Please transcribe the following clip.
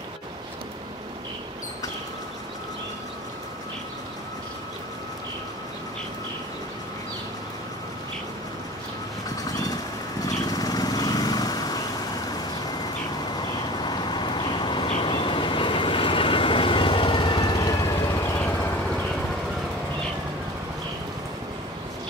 (no speech)